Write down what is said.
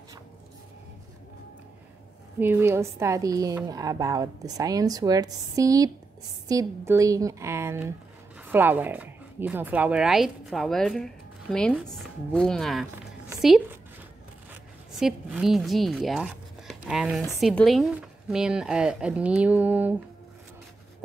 We will studying about the science words seed, seedling, and flower. You know flower, right? Flower means bunga. Seed, seed biji ya. And seedling mean a new.